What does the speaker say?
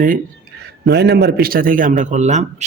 9 নম্বর পৃষ্ঠা থেকে আমরা করলাম।